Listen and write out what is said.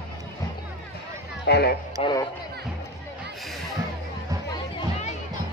Hello, hello.